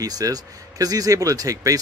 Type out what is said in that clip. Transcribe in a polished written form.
Piece is, because he's able to take base.